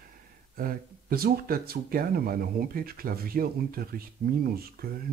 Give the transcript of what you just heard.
Besucht dazu gerne meine Homepage klavierunterricht-köln.